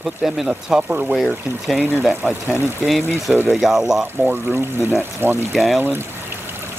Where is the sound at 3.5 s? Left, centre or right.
Centre.